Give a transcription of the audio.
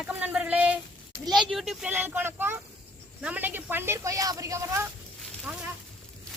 வணக்கம் நண்பர்களே, village YouTube சேனலுக்கு வணக்கம். நம்ம இன்னைக்கு பன்னீர் கொய்யா பறிக்க போகிறோம். வாங்க.